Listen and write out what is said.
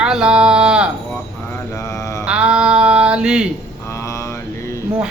আলা ওয়া আলা আলি আলি।